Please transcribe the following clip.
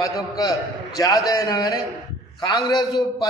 ప్రతి ఒక్క జాతి అయినా కానీ కాంగ్రెస్.